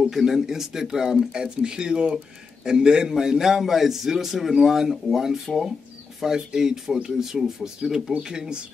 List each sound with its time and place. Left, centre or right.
0.1 s a man's voice: centre; by 8.6 s right